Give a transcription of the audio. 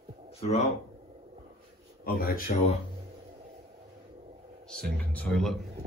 Throughout, overhead shower, sink and toilet.